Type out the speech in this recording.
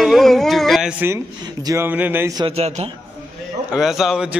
हो चुका है सीन जो हमने नहीं सोचा था वैसा हो चुका।